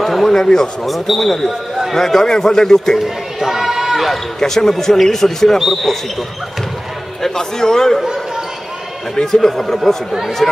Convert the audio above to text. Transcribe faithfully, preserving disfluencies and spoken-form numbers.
Estoy muy nervioso, ¿no? Estoy muy nervioso. No, todavía me falta el de ustedes. Que ayer me pusieron nervioso, lo hicieron a propósito. Es pasivo, eh. Al principio fue a propósito, me hicieron.